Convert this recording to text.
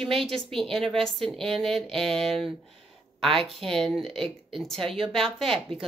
You may just be interested in it, and I can tell you about that because.